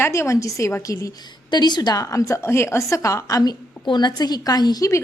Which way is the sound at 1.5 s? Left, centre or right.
Left.